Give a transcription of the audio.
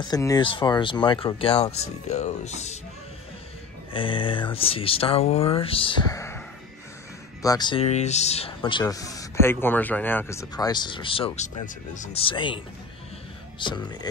Nothing new as far as Micro Galaxy goes. And let's see, Star Wars, Black Series, a bunch of Pegwarmers right now because the prices are so expensive. It's insane. Some